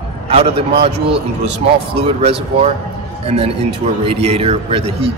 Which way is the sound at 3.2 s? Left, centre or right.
Right.